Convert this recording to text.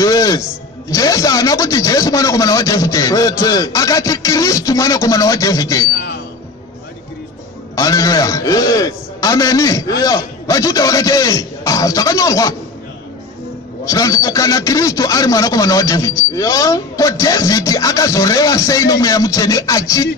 Yes. Jesu haana kuti Jesu mwanakomana waDhavhidhi. Kwete. Akati Kristu mwanakomana waDhavhidhi. Haleluya. Yes. Ameni. VaJudha vakati, "Ah, zvakanyorwa." Zvikanzi, ko kana Kristu ari mwanakomana waDhavhidhi, ko Dhavhidhi akazoreva sei noMweya Mutsvene achiti?